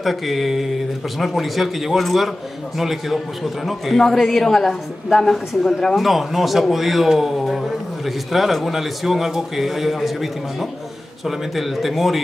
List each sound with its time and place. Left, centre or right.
0.0 s a man's voice: centre